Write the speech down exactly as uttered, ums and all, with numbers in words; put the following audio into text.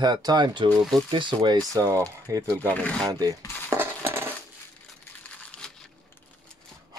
Had time to put this away, so it will come in handy.